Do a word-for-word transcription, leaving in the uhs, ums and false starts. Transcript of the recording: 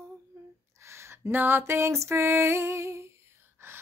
Nothing's free.